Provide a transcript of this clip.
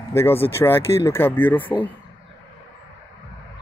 There goes the Trachy. Look how beautiful.